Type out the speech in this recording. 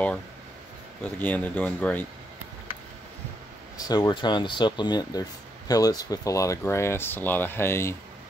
But again, they're doing great. So we're trying to supplement their pellets with a lot of grass, a lot of hay.